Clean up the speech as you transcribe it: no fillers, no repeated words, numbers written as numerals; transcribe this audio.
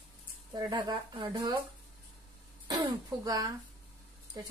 तर ढग, फुगा.